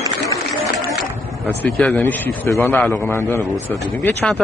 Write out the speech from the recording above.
پس یکی از یعنی شیفتگان و علاقه‌مندان برست بودیم. یه چند تا.